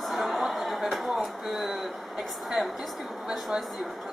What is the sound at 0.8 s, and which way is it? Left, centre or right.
Speech, centre.